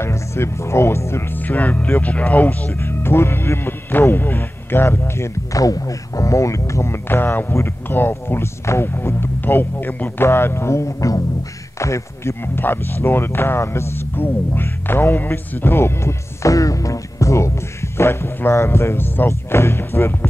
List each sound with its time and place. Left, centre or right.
0.0 s speech: left
1.3 s speech: left
2.8 s speech: left
7.1 s speech: left
11.8 s speech: left
12.5 s speech: left
17.9 s speech: left